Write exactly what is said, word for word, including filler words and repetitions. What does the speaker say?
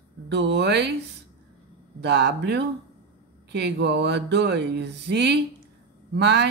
dois W, que é igual a dois i mais.